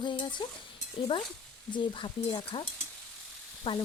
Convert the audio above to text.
হয়ে গেছে। এবার যে ভাপিয়ে রাখা পালং।